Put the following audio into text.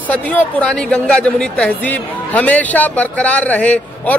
सदियों पुरानी गंगा जमुनी तहजीब हमेशा बरकरार रहे और।